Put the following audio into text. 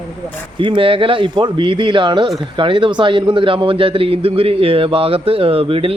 ഈ മേഖല ഇപ്പോൾ ഭീതിയിലാണ്. കഴിഞ്ഞ ദിവസം അയ്യൻകുന്ന് ഗ്രാമപഞ്ചായത്തിൽ ഈന്തുംകുരി ഭാഗത്ത് വീടിൽ